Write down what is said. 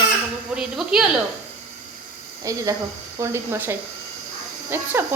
জামা কাপড় পরিয়ে দেবো। কি হলো? এই যে দেখো পণ্ডিত মশাই, দেখছো?